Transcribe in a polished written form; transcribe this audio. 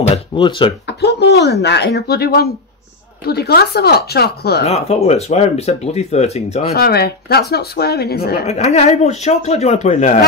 Then, one or two. I put more than that in a bloody one bloody glass of hot chocolate. No, I thought we weren't swearing. We said bloody 13 times. Sorry, that's not swearing, is it? Hang on, how much chocolate do you want to put in there?